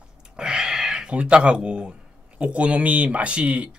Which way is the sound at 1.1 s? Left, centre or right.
Right.